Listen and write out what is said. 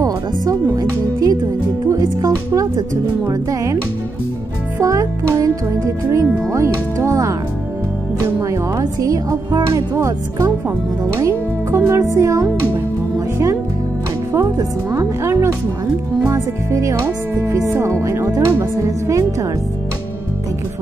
Worth as of in 2022 is calculated to be more than $5.23 million. The majority of her net worth come from modeling, commercial, brand promotion, advertisement, endorsement, music videos, TV show, and other business ventures. Thank you for